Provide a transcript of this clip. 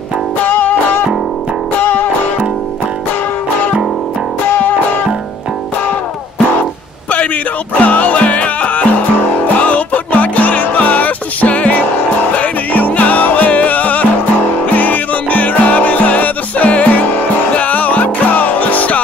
Baby, don't blow it. Don't put my good advice to shame. Baby, you know it. Even dear Abby led the same. Now I call the shot.